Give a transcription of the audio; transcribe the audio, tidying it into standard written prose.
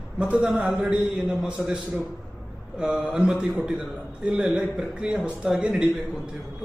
ಮತದಾನ ಆಲ್ರೆಡಿ ನಮ್ಮ ಸದಸ್ಯರು ಅನುಮತಿ ಕೊಟ್ಟಿದ್ದಾರಲ್ಲ ಅಂತ. ಇಲ್ಲ ಇಲ್ಲ, ಈ ಪ್ರಕ್ರಿಯೆ ಹೊಸದಾಗಿ ನಡಿಬೇಕು ಅಂತ ಹೇಳ್ಬಿಟ್ಟು.